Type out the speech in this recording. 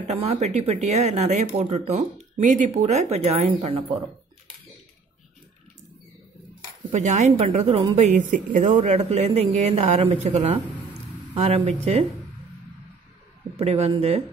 கட்டமாக பெட்டி பெட்டியாக நிறைய போட்டுட்டோம். மீதி பூரா இப்போ ஜாயின் பண்ண போகிறோம். இப்போ ஜாயின் பண்ணுறது ரொம்ப ஈஸி. ஏதோ ஒரு இடத்துலேருந்து இங்கேருந்து ஆரம்பிச்சுக்கலாம். ஆரம்பித்து இப்படி வந்து.